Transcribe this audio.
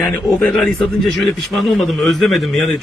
Yani o Ferrari'yi satınca şöyle pişman olmadım mı, özlemedim mi? Yani.